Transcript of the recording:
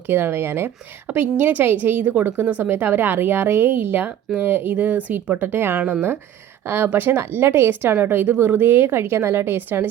നോക്കിയതാണ് ഞാൻ. അപ്പോൾ ഇങ്ങനെ ചെയ്ത് കൊടുക്കുന്ന സമയത്ത് അവരറിയാറേ ഇല്ല ഇത് സ്വീറ്റ് പൊട്ടറ്റോ ആണെന്ന്. പക്ഷേ നല്ല ടേസ്റ്റാണ് കേട്ടോ. ഇത് വെറുതെ കഴിക്കാൻ നല്ല ടേസ്റ്റാണ്.